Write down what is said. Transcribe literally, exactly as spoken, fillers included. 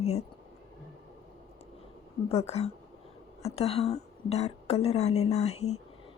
बघा, आता हा डार्क कलर आलेला आहे.